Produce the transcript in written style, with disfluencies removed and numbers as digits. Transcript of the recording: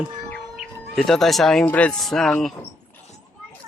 Dito tayo sa aming bridge ng